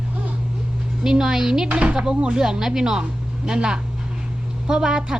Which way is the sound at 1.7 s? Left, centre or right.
Right.